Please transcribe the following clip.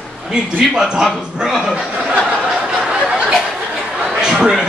I mean tripa tacos, bro. Trip.